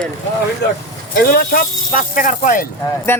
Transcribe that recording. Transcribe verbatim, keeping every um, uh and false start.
এগুলো সব পাঁচ টাকার কয়েল। দেন।